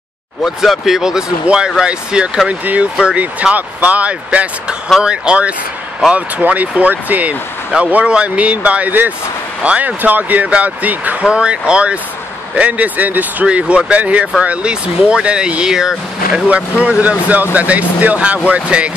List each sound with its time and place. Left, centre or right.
0.6 s speech: centre
16.4 s speech: centre